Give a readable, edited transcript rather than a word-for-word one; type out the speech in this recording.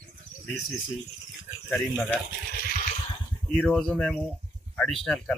DCC Karimnagar. ఈరోజు మేము additional